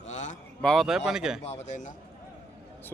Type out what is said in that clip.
బాగుతాయా పనికి? బాబతైనా.